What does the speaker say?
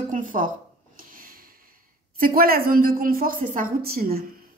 Confort. C'est quoi la zone de confort? C'est sa routine.